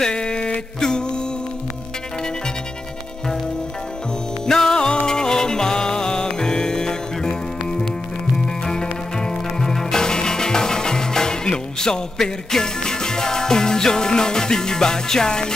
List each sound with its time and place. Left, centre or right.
0.0 s a sound: left
4.5 s music: centre
9.2 s music: centre